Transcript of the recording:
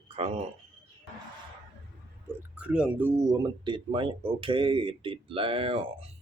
ครั้ง เปิดเครื่องดูว่ามันติดไหมโอเค ติดแล้ว